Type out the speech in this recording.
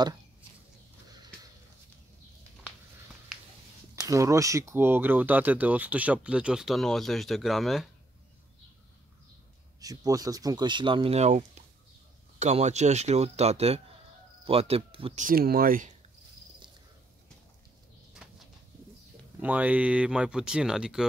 Sunt roșii cu o greutate de 170-190 de grame și pot să spun că și la mine au cam aceeași greutate, poate puțin mai puțin, adică.